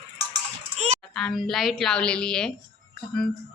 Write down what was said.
आता आम्ही लाईट लावलेली आहे कारण.